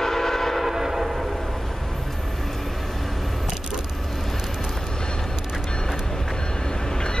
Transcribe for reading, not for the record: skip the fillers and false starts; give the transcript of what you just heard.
(no speech)